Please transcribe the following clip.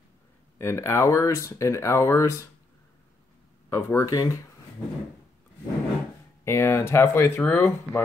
And hours and hours of working. And halfway through, my